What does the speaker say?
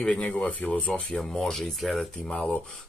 Njegova filozofija može izgledati malo